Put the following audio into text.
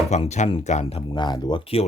ฟังก์ชันการทำงานหรือว่าเขี้ยว